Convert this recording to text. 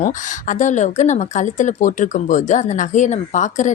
அந்த அளவுக்கு நம்ம கழுத்தில் போட்டிருக்கும் போது அந்த நகையை நம்ம பார்க்குற.